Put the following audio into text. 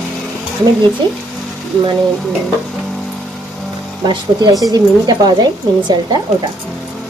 আমি দিয়েছি মানে বাসমতি রাইসের যে মিনিটা পাওয়া যায়, মিনি চালটা, ওটা।